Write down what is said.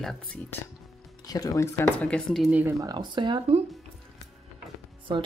Glatt zieht. Ich hatte übrigens ganz vergessen, die Nägel mal auszuhärten. Sollte